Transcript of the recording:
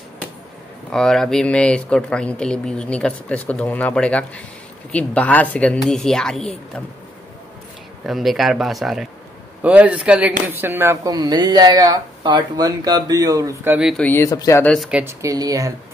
और अभी मैं इसको ड्राइंग के लिए भी यूज़ नहीं कर सकता, इसको धोना पड़ेगा क्योंकि बास गंदी सी आ रही है, एकदम एकदम बेकार बास आ रहा है। तो जिसका लिंक डिस्क्रिप्शन में आपको मिल जाएगा, पार्ट 1 का भी और उसका भी। तो ये सबसे ज़्यादा स्केच के लिए हेल्प।